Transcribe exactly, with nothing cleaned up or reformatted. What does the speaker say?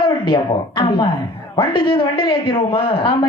வண்டி அப்போ. ஆமா. வண்டி செய்து வண்டியில ஏத்திடுவோமா? ஆமா.